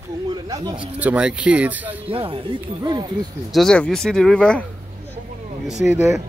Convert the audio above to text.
To my kid. Yeah, it's very interesting. Joseph, you see the river? You see there?